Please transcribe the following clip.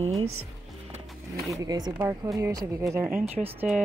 Let me give you guys a barcode here so if you guys are interested.